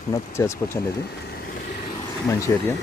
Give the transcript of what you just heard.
చేసుకోవచ్చండి. ఇది మంచి ఏరియా.